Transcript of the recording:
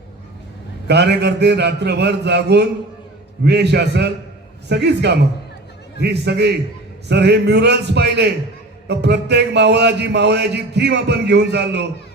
कार्यकर्ते रात्रभर जागून वेश असेल, सगळीच कामं ही सगळी. सर, हे म्युरल्स पाहिले तर प्रत्येक मावळाची थीम आपण घेऊन चाललो.